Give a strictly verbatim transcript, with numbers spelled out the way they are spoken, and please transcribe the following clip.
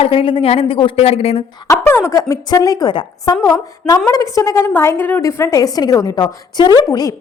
ബാൽക്കണിയിൽ നിന്ന് ഞാൻ എന്ത് ഗോഷ്ടി കാണിക്കണേന്ന്. അപ്പൊ നമുക്ക് മിക്സറിലേക്ക് വരാം. സംഭവം നമ്മുടെ മിക്സറിനേക്കാളും ഭയങ്കര ഒരു ഡിഫറെന്റ് ടേസ്റ്റ് എനിക്ക് തോന്നിട്ടോ. ചെറിയ പുളി.